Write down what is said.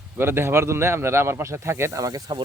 ঘরে দেখাবার জন্য আপনারা আমার পাশে থাকেন, আমাকে সাপোর্ট।